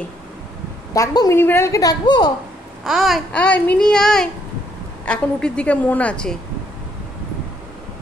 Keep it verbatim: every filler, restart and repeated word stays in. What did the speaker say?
ডাকবো মিনি বিড়ালকে, ডাকবো? আয় আয় মিনি আয়। এখন উটির দিকে মন আছে।